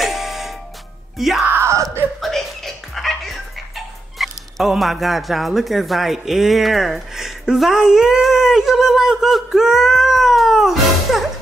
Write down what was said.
Y'all, this is crazy. Oh my God, y'all, look at Zaire. Zaire, you look like a girl.